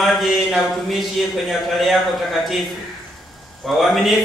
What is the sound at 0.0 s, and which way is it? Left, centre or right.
Speech, centre.